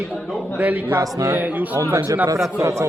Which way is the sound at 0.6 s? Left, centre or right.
Right.